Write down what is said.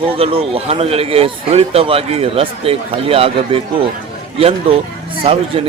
ಹೋಗಲು ವಾಹನಗಳಿಗೆ ಸುರಳಿತವಾಗಿ ರಸ್ತೆ ಖಾಲಿ ಆಗಬೇಕು ಎಂದು ಸಾರ್ವಜನಿಕ.